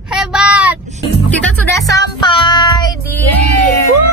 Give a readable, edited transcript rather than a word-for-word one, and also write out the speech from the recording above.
Hebat. Kita sudah sampai di.